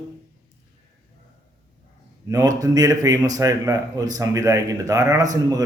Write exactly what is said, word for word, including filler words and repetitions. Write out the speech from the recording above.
North ഇന്ത്യയിലെ famous ആയിട്ടുള്ള ഒരു സംവിധായകനുണ്ട്. ധാരാളം സിനിമകൾ.